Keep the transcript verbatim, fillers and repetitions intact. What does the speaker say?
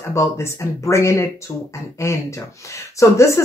About this and bringing it to an end. So this is